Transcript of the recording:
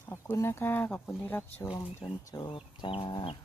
ขอบคุณนะคะ ขอบคุณที่รับชมจนจบจ้า